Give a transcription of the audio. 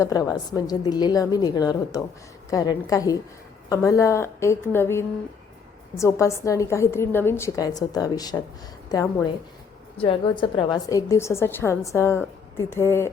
प्रवास म्हणजे दिल्लीला आम्ही निघणार होतो, कारण काही आम्हाला एक नवीन जोपासणं आणि काहीतरी नवीन शिकायचं होतं आयुष्यात. त्यामुळे जळगावचा प्रवास एक दिवसाचा छानसा तिथे.